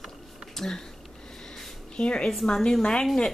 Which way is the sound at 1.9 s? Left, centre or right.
Left.